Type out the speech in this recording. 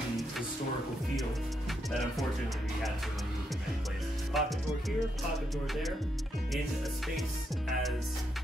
Historical feel that unfortunately we had to remove in many places. Pocket door here, pocket door there, in a space as